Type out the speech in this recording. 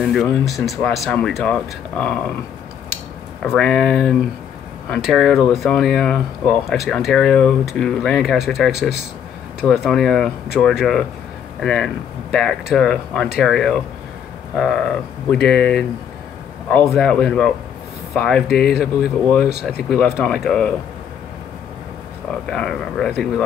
Been doing since the last time we talked. I ran Ontario to Lithonia, well, actually Ontario to Lancaster, Texas, to Lithonia, Georgia, and then back to Ontario. We did all of that within about 5 days, I believe it was. I think we left on like a, fuck, I don't remember. I think we